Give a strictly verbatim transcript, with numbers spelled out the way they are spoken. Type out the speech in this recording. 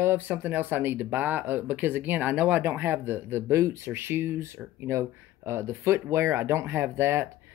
Something else I need to buy, uh, because again, I know I don't have the, the boots or shoes or, you know, uh, the footwear. I don't have that.